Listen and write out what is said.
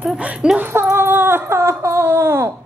No!